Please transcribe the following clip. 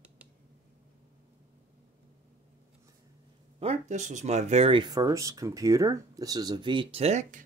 Alright, this was my very first computer. This is a VTech.